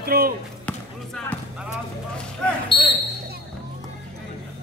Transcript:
Cuatro.